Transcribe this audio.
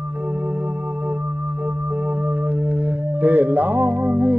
Te laud.